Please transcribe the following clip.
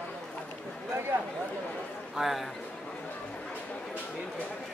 आया आया।